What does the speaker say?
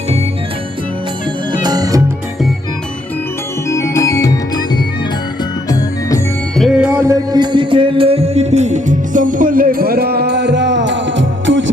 हे आले किती, गेले किती, संपले भरारा. तुझ.